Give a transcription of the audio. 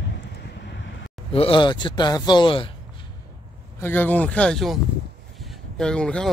吃单方了，还个工看一下，还个工看。